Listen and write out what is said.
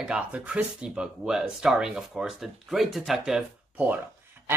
Agatha Christie book, starring, of course, the great detective Poirot.